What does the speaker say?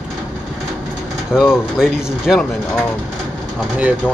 Hello, ladies and gentlemen. I'm here doing.